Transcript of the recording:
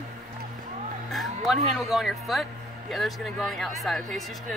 One hand will go on your foot, the other's gonna go on the outside, okay? So you're just gonna